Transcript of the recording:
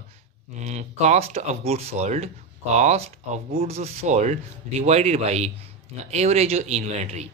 Cost of goods sold, cost of goods sold divided by average inventory.